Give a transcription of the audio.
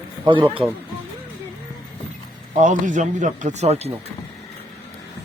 Hadi bakalım. Aldıracağım, bir dakika, sakin ol.